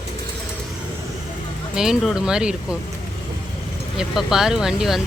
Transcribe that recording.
Main road மாதிரி இருக்கும். எப்போ பாரு வண்டி வந்து.